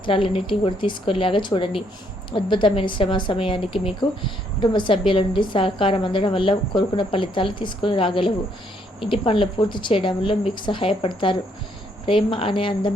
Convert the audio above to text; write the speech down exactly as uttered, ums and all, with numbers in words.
పత్రాలన్నింటినీ కూడా తీసుకునేలాగా చూడండి. అద్భుతమైన శ్రమ సమయానికి మీకు కుటుంబ సభ్యుల నుండి సహకారం అందడం వల్ల కోరుకున్న ఫలితాలు తీసుకుని రాగలవు. ఇంటి పనులు పూర్తి చేయడంలో మీకు సహాయపడతారు. ప్రేమ అనే అందం.